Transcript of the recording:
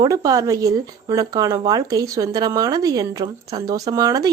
பார்வையில் உனக்கான வாழ்க்கை சுதந்திரமானது என்றும் சந்தோஷமானது.